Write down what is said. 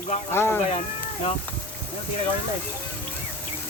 Ugayan, no? Ano ginagawa nila eh.